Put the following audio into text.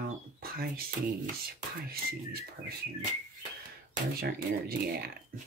Pisces person. Where's our energy at?